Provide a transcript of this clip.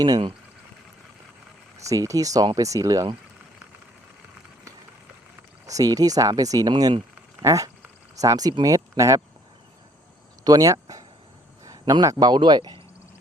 1สีที่ 2 เป็นสีเหลือง สีที่ 3 เป็นสีน้ำเงินอ่ะ30 เมตรนะครับ ตัวเนี้ย น้ำหนักเบาด้วย